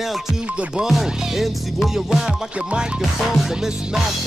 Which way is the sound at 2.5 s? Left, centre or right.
Centre.